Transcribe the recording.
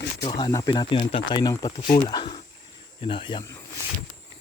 Ito, hanapin natin ang tangkay ng patupula. Yan na, yan.